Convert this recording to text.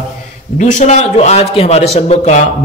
दूसरा जो आज के हमारे सबक का।